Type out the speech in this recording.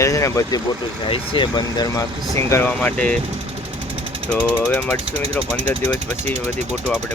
છે ને બધી બોટો જાય છે બંદરમાં ફિશિંગ કરવા માટે. તો હવે મળશું મિત્રો 15 દિવસ પછી બધી બોટો આપણે.